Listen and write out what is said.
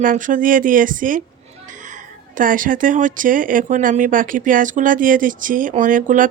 মাংস দিয়ে দিয়েছি। তার সাথে হচ্ছে এখন আমি বাকি পেঁয়াজগুলো দিয়ে দিচ্ছি। অনেকগুলো।